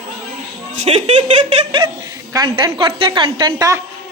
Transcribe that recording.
Content ಕೊಡ್ತೆ ಕಂಟೆಂಟ.